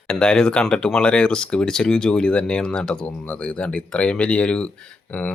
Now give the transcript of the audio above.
എന്തായാലും ഇത് കണ്ടിട്ടും വളരെ റിസ്ക് പിടിച്ചൊരു ജോലി തന്നെയാണെന്നാണ് തോന്നുന്നത്. ഇത് കണ്ട് ഇത്രയും വലിയൊരു.